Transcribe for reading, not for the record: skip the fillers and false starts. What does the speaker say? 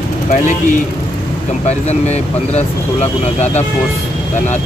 पहले की कंपैरिजन में 15 से 16 गुना ज़्यादा फोर्स तैनात।